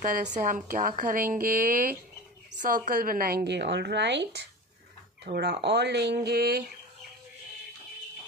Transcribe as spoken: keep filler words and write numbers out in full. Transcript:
तरह से हम क्या करेंगे, सर्कल बनाएंगे। ऑल राइट, थोड़ा और लेंगे।